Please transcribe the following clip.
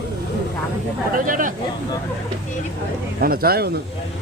ആണ് ചായ വന്ന്.